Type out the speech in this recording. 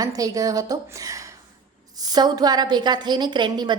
થઈ ગયો હતો. સૌ દ્વારા ભેગા થઈને ક્રેનની મદદ.